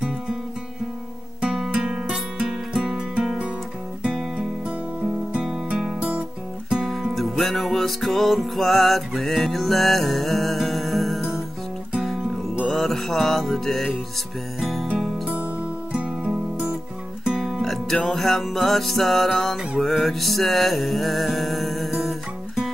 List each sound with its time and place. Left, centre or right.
1.4 s music: centre
7.2 s music: centre
12.7 s music: centre
15.2 s music: right
17.2 s music: centre
17.6 s music: centre